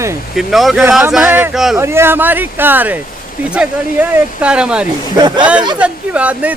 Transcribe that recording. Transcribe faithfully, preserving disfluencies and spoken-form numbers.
किन्नौर कैलाश जाएंगे कल। और ये हमारी कार है, पीछे खड़ी है एक कार हमारी। टेंशन की बात नहीं।